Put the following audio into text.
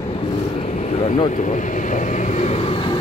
De la note.